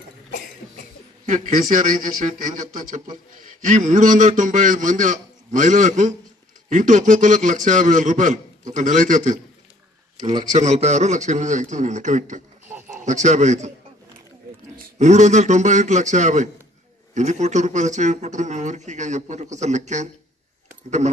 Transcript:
ఇక కేసీఆర్ ఏం చేసినట్టు ఏం చెప్తా చెప్పు. ఈ 395 మంది మహిళలకు ఇంటూ ఒక్కొక్కరికి 1,50,000 రూపాయలు ఒక నెల అయితే అవుతుంది. 1,46,000 1,08,000 అవుతుంది, నేను లెక్క పెట్టాను, 1,50,000 అవుతుంది. 395 1,50,000 ఎన్ని కోట్ల రూపాయలు వచ్చాయి అనుకుంటారు మీ ఊరికి? ఇక చెప్పారు ఒకసారి లెక్క అంటే.